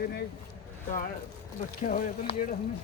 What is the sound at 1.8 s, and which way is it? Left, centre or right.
Speech, left.